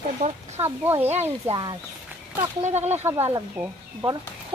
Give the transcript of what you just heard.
বৰ খাবহে আহিছা, টাকলে টাকলে খাব লাগব বৰ।